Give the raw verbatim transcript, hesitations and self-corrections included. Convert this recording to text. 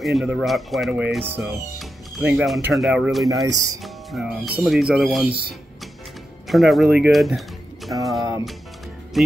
Into the rock quite a ways, so I think that one turned out really nice. Um, some of these other ones turned out really good. Um,